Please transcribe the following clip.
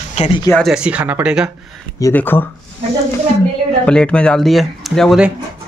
कह रही कि आज ऐसे ही खाना पड़ेगा। ये देखो प्लेट में डाल दिए, जा वो दे।